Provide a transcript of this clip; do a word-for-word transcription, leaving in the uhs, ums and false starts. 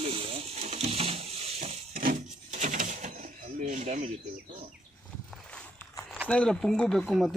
ಅಲ್ಲಿ ಏನು ಡ್ಯಾಮೇಜ್ ಇತ್ತು ಇವತ್ತು. ಸ್ನೇಹಿತರೆ, ಪುಂಗು ಬೆಕ್ಕು ಮತ್ತು.